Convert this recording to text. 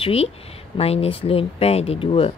3 minus lone pair ada 2.